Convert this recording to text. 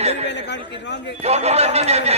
వేల కాడికి రాంగ్.